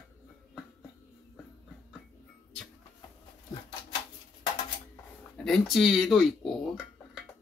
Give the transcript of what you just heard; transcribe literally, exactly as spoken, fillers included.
렌치도 있고.